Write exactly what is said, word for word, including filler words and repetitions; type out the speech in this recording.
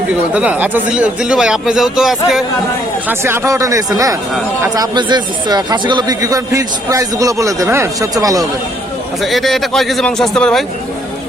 বিক্রি করবেন, তাই না? আচ্ছা জিল্লু- জিল্লু ভাই, আপনি যেহেতু আজকে খাসি আঠারোটা নিয়েছেন না? আচ্ছা, আপনি যে খাসিগুলো বিক্রি করেন, ফিক্সড প্রাইস গুলো বলে দেন, হ্যাঁ, সবচেয়ে ভালো হবে। আচ্ছা, এটা এটা কয় কেজি মাংস আসতে পারে ভাই?